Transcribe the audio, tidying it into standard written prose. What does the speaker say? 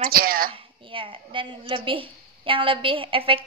Masalah. Ya, dan yang lebih efektif.